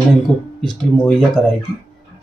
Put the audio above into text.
इनको पिस्टल मुहैया कराई थी।